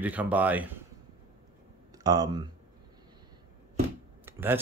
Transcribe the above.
To come by. That's